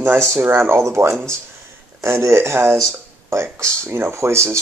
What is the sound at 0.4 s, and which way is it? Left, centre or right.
Speech, right.